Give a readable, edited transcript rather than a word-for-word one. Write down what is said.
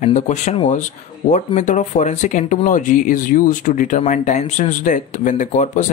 And the question was, what method of forensic entomology is used to determine time since death when the corpus